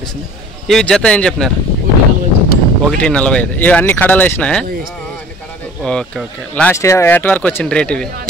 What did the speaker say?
ఇవి జత ఏం చెప్పినారు? 1.45. ఇవి అన్ని కడలు వేసినాయా? Okay okay. Last at వరకు వచ్చింది రేట్ ఇవి?